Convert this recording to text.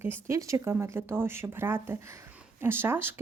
Стільчиками для того, щоб грати шашки.